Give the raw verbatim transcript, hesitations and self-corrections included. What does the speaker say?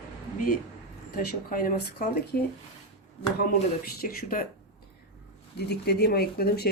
Bir taşım kaynaması kaldı ki bu hamurla da pişecek. Şurada didiklediğim, ayıkladığım şey.